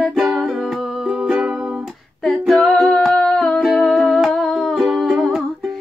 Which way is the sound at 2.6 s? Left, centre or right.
Centre.